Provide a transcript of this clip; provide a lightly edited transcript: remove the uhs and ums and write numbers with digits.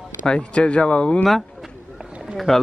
Vai, c'è già la luna.